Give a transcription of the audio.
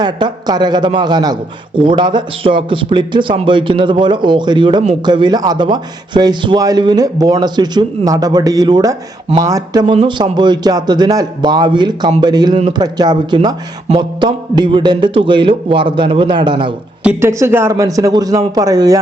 നേട്ടം കരഗതമാകാനാകും. കൂടാതെ stock split സംഭവിക്കുന്നത് പോലെ ഓഹരിയുടെ മുഖവില അഥവാ ഫേസ് വാല്യുവിന് ബോണസ് ഇഷ്യൂ നടപടിയിലൂടെ മാറ്റമൊന്നും സംഭവിക്കാത്തതിനാൽ ഭാവിയിൽ കമ്പനിയിൽ നിന്ന് പ്രഖ്യാപിക്കുന്ന മൊത്തം ഡിവിഡൻഡ് തുകയിലും വർധനവ് നേടാനാകും. കിറ്റക്സ് ഗാർമെന്റ്സിനെ കുറിച്ച് നമ്മൾ പറയുകയാണെങ്കിൽ